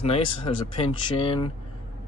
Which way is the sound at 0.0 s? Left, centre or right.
Centre.